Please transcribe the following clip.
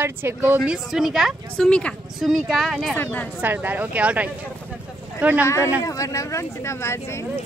छेको miss सुनिका। सुमिका। सुमिका ने सरदार। सरदार। Okay, all right. तोर नाम? तोर नाम? हमर नाम रंजिता माझी।